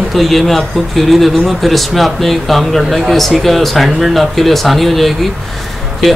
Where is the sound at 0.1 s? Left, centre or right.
Centre.